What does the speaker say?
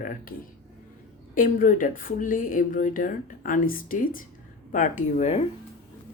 আর কি, embroidered, fully embroidered unstitch party wear.